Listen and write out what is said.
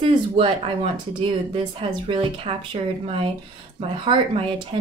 Is what I want to do. This has really captured my heart, my attention.